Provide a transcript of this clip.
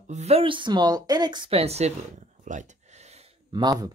Very small, inexpensive flight. Movable.